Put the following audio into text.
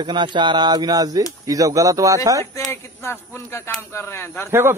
फेंकना चाह रहा अविनाश जी, ये सब गलत बात है। सकते हैं कितना पुण्य का काम कर रहे हैं। फेंको।